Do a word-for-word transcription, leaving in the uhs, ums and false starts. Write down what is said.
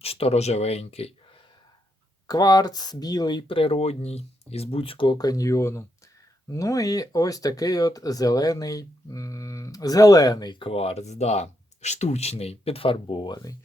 Чи то рожевенький. Кварц білий природній із Буцького каньйону. Ну і ось такий от зелений, зелений кварц, да, штучний, підфарбований.